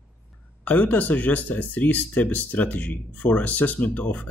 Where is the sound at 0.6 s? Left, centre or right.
Left.